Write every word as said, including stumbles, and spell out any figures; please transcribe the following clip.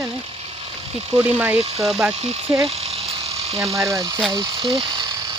ને ચીકુડીમાં એક બાકી છે, ત્યાં મારવા જાય છે.